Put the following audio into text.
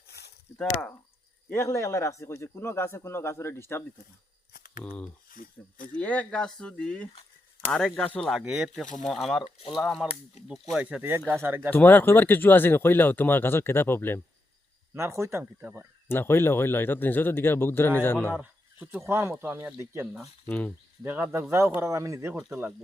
ইটা একলা একলা রাখছি, কইছি কুনু গাছে কুনু গাছরে ডিস্টার্ব দিত না। বুঝছেন? কইছি এক গাছ যদি আরেক গাছো লাগে, তে আমার ওলা আমার দুঃখ আইছে, তে এক গাছ আরেক গাছ। তোমার আর কইবার কিছু আছে নি? কইলাও, তোমার গাছর কিতা প্রবলেম? না, আর কইতাম কিতা ভাই? না, কইলাও, কইলাও, ইটা তো নিজে তো দিকে বুক ধরে নিজের না। আর কিছু কওয়ার মতো আমি আর দেখিয়ার না। দেখা যাক, যাও করার আমি নিজে করতে লাগবো।